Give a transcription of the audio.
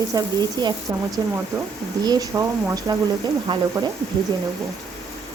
সব দিয়েছি 1 চামচের মতো। দিয়ে সব মশলাগুলোকে ভালো করে ভেজে নেব।